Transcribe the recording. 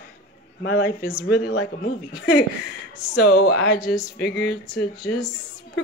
My life is really like a movie. So I just figured to just